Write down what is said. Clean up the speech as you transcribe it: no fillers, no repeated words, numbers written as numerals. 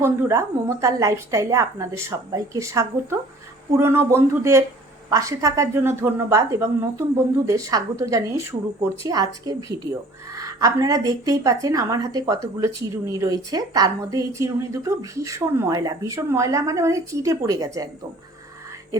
বন্ধুরা, মমতার লাইফস্টাইলে আপনাদের সবাইকে স্বাগত। পুরনো বন্ধুদের পাশে থাকার জন্য ধন্যবাদ এবং নতুন বন্ধুদের স্বাগত জানিয়ে শুরু করছি আজকের ভিডিও। আপনারা দেখতেই পাচ্ছেন আমার হাতে কতগুলো চিরুনি রয়েছে। তার মধ্যে এই চিরুনি দুটো ভীষণ ময়লা, ভীষণ ময়লা মানে মানে চিটে পড়ে গেছে একদম।